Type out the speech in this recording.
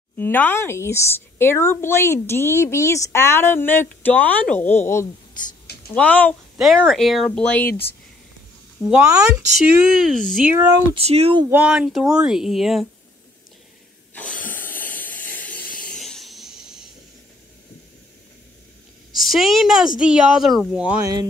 Nice! Airblade DB's at a McDonald's. Well, their Airblades 120213. Same as the other one.